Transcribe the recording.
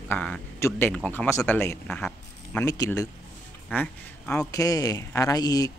จุดเด่นของคำว่าสแตนเลสนะครับ มันไม่กินลึก นะโอเค อะไรอีก